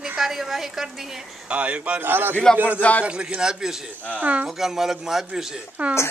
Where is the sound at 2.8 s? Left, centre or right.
Left.